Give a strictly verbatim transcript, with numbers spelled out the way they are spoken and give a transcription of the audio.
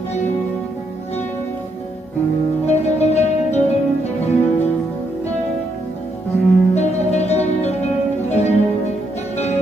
(no speech)